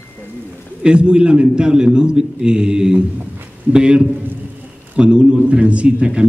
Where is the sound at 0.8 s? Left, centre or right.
Right.